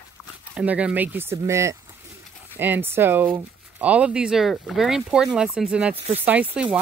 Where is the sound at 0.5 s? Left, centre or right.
Centre.